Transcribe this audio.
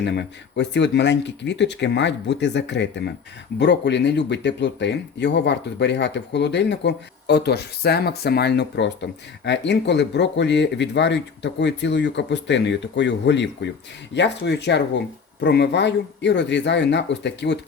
Ось ці от маленькі квіточки мають бути закритими. Брокколі не любить теплоти, його варто зберігати в холодильнику. Отож, все максимально просто. Інколи брокколі відварюють такою цілою капустиною, такою голівкою. Я, в свою чергу, промиваю і розрізаю на ось такі от.